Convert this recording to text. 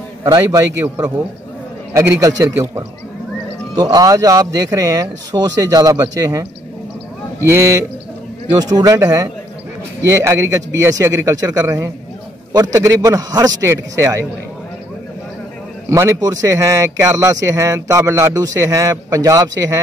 राई बाई के ऊपर हो, एग्रीकल्चर के ऊपर हो। तो आज आप देख रहे हैं 100 से ज़्यादा बच्चे हैं। ये जो स्टूडेंट हैं ये agriculture, BSc agriculture कर रहे हैं और तकरीबन हर स्टेट से आए हुए हैं। मणिपुर से हैं, केरला से हैं, तमिलनाडु से हैं, पंजाब से हैं।